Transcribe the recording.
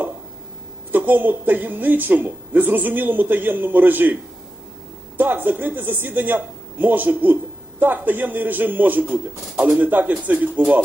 В такому таємничому, незрозумілому таємному режимі. Так, закрите засідання може бути. Так, таємний режим може бути, але не так, як це відбувалося.